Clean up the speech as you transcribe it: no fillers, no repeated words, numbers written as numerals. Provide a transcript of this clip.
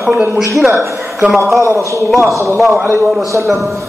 تحل المشكلة، كما قال رسول الله صلى الله عليه وآله وسلم.